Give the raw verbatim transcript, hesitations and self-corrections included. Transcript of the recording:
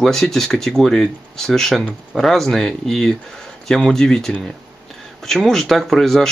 Согласитесь, категории совершенно разные и тем удивительнее. Почему же так произошло?